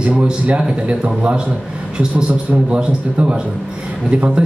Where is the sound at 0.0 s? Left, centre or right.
Right.